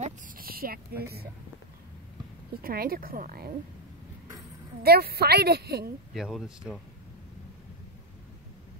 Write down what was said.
Let's check this. Okay. He's trying to climb. They're fighting. Yeah, hold it still.